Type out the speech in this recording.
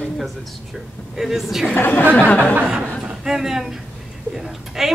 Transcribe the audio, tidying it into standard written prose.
Because it's true. It is true. And then, you know,